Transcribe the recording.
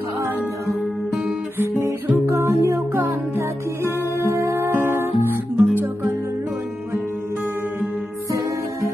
Khó nhọc, mẹ ru con yêu con tha thiết, mong cho con luôn luôn ngoan hiền.